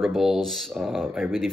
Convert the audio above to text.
I really